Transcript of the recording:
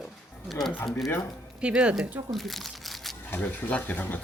이거 안 비벼? 비벼야 돼. 조금 비벼. 밥에 수작질한 거.